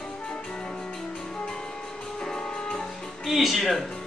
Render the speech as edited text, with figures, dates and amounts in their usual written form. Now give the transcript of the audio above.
E girando.